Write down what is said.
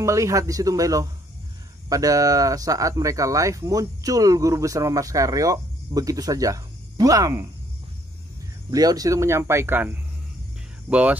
Melihat di situ Mbak Ilo, pada saat mereka live muncul guru besar Mas Karyo begitu saja. Bam! Beliau di situ menyampaikan bahwa